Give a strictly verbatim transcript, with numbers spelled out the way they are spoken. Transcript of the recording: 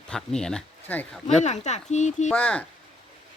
ผักเนี่ยนะ ใช่ครับ ไม่หลังจากที่ที่ ว่า